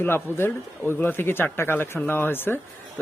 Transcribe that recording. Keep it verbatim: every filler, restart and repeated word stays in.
আপুদের, ওইগুলো থেকে চারটা কালেকশন নেওয়া হয়েছে। তো।